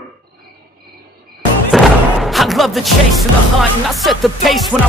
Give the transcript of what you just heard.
I love the chase and the hunt, and I set the pace when I